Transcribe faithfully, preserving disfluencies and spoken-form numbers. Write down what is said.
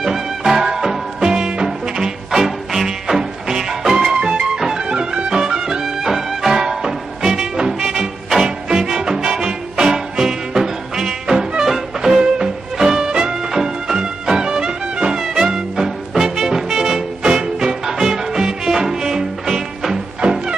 (no speech)